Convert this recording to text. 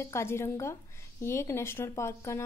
काजीरंगा, ये एक national park का नाम।